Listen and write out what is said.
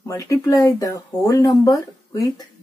Multiply the whole number with